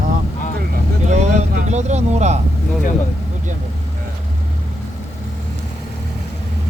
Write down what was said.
Kilo എത്ര? 100-ആ? 150. 150.